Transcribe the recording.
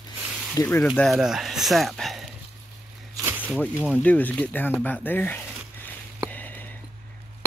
Get rid of that sap. So what you want to do is get down about there.